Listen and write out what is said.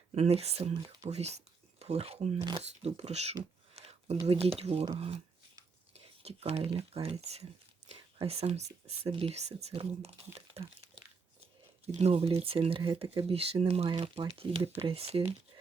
На них самих по Верховному суду прошу. Одведіть ворога. Тікає, лякається. Хай сам собі все це робить. Буде так. Відновлюється енергетика, більше немає апатії, депресії.